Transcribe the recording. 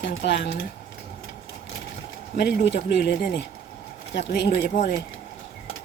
กลางๆนะ ไม่ได้ดูจากคนอื่นเลยเนี่ย จากตัวเองโดยเฉพาะเลย